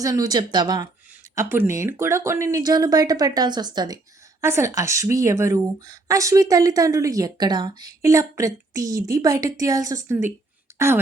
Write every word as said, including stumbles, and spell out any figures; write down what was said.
నువ్వు చెప్తావా? అప్పుడు నేను కూడా కొన్ని నిజాలు బయట పెట్టాల్సి వస్తుంది. అసలు అశ్వి ఎవరు, అశ్వి తల్లిదండ్రులు ఎక్కడా, ఇలా ప్రతీదీ బయటకు తీయాల్సి వస్తుంది.